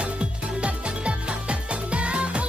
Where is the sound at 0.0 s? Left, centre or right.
Right.